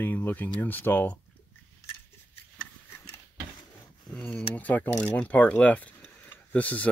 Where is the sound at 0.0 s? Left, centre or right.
Left.